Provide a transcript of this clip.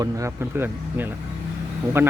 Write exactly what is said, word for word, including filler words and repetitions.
นะครับเพื่อนๆเนี่ยแหละ ผมก็